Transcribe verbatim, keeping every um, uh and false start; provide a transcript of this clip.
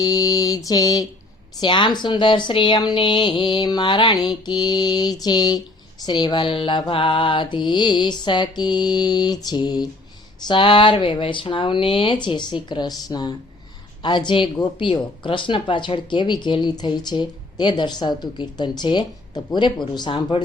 જય. શ્યામ સુંદર શ્રી યમુને મહારાણી કી જય. શ્રી વલ્લભાધીશ કી જય. સર્વે વૈષ્ણવને જય શ્રી કૃષ્ણ. આજે ગોપીઓ કૃષ્ણ પાછળ કેવી ઘેલી થઈ છે તે દર્શાવતું કીર્તન છે, તો પૂરેપૂરું સાંભળ.